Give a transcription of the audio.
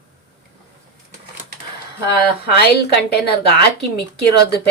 Oil ಕಂಟೈನರ್ಗೆ ಹಾಕಿ ಮಿಕ್ಕಿರೋದು.